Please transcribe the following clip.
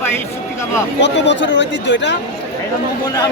কত বছরের ঐতিহ্য এটা?